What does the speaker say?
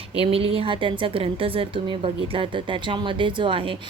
Emily हा त्यांचा ग्रंथ जर तुम्ही बघितला तर त्याच्यामध्ये जो आहे.